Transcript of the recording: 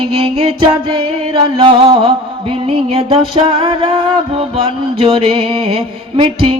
গেঙ্গে চাঁদের আলো বিলিয়ে দশারা ভুবন জোরে, মিঠি।